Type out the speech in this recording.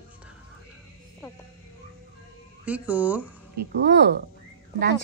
Piku. Piku dance.